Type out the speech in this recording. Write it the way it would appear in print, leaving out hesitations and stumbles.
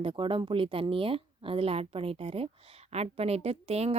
அந்த குடம்புளி தண்ணியை அதில் ஆட் பண்ணிட்டார். ஆட் பண்ணிவிட்டு தேங்காய்.